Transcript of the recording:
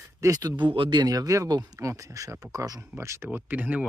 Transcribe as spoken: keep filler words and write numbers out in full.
Десь тут був один, я вирвав. От, я ще покажу. Бачите, от підгнивав.